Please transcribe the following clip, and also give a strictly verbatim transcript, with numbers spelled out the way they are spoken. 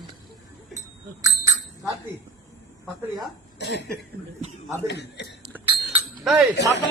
கார்த்தி பத்தலையா? அது டேய்.